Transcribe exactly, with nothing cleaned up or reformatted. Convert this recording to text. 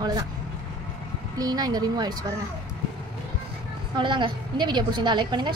அவ்வளோதான், க்ளீனாக இங்கே ரிமூவ் ஆயிடுச்சு பாருங்கள். அவ்வளோதாங்க. இந்த வீடியோ பிடிச்சிருந்தா லைக் பண்ணுங்கள்.